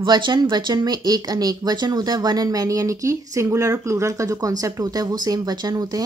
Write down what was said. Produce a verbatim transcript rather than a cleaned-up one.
वचन, वचन में एक अनेक। वचन होता है one and many, यानी कि सिंगुलर और प्लूरल का जो कॉन्सेप्ट होता है वो सेम वचन होते हैं।